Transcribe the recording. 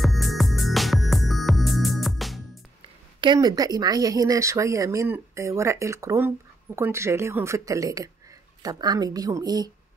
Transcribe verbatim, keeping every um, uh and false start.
كان متبقي معايا هنا شوية من ورق الكرنب وكنت شايلاهم في التلاجة. طب اعمل بيهم إيه؟